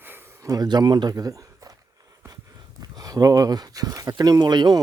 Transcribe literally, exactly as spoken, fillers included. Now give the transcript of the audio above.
ஜம்முன்னு இருக்குது. ரோ அக்னி மூலையும்.